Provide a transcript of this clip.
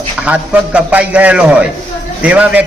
હાથ પગ કપાઈ ગયેલો હોય તેવા વ્યક્તિ.